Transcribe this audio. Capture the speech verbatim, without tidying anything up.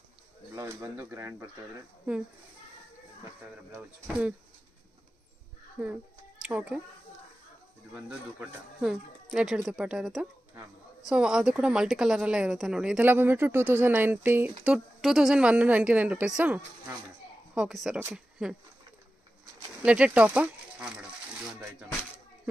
Blouse ಬಂದು grand ಬರ್ತಾ ಇದ್ರೆ ಹ್ಞೂ ಬರ್ತಾ ಇದ್ರೆ ಬ್ಲೌಸ್. ಹ್ಞೂ ಹ್ಞೂ ಓಕೆ. ಇದು ಬಂದು ದುಪಟ್ಟ. ಹ್ಞೂ ನೆಟ್ಟೆಡ್ ದುಪ್ಪಟ್ಟ ಇರುತ್ತೆ. ಹಾಂ ಮೇಡಮ್. ಸೊ ಅದು ಕೂಡ ಮಲ್ಟಿ ಕಲರಲ್ಲೇ ಇರುತ್ತೆ ನೋಡಿ. ಇದೆಲ್ಲ ಬಂದ್ಬಿಟ್ಟು two thousand ninety two two thousand one ninety nine rupees. ಹಾಂ madam. Okay sir, okay. ಹ್ಞೂ ನೆಟೆಡ್ ಟಾಪಾ? ಹಾಂ ಮೇಡಮ್, ಇದು ಒಂದು ಐಟಮ್.